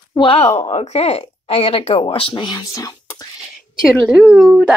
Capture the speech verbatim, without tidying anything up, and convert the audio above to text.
Wow, okay. I gotta go wash my hands now. Toodaloo.